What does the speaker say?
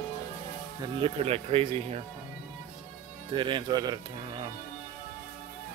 The liquor like crazy here. Dead end, so I gotta turn around.